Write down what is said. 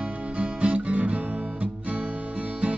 (no speech)